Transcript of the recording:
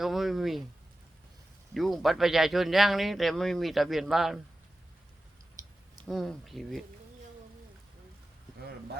ก็ไม่มี อยู่บัตรประชาชนอย่างนี้ แต่ไม่มีทะเบียนบ้าน ชีวิต เออลำบาก